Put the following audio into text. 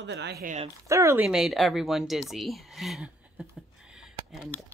That I have thoroughly made everyone dizzy and